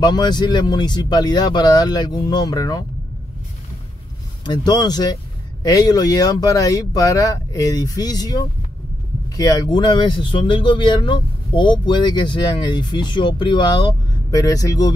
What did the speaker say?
Vamos a decirle municipalidad para darle algún nombre, ¿no? Entonces, ellos lo llevan para ahí, para edificios que algunas veces son del gobierno o puede que sean edificios privados, pero es el gobierno.